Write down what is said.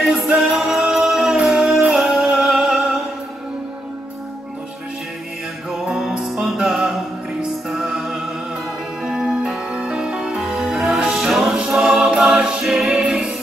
Звезда. Ночь рождения Господа Христа. Рожден, чтобы очистить.